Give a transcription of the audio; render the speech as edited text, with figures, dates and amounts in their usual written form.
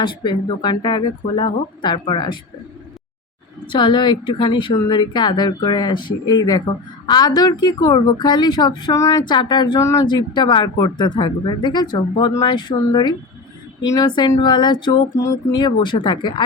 আসবে, দোকানটা আগে খোলা হোক, তারপর আসবে। চলো একটুখানি সুন্দরীকে আদর করে আসি। এই দেখো, আদর কি করব, খালি সবসময় চাটার জন্য জিভটা বার করতে থাকবে। দেখেছো বদমাইশ সুন্দরী, ইনোসেন্টওয়ালা চোখ মুখ নিয়ে বসে থাকে। আর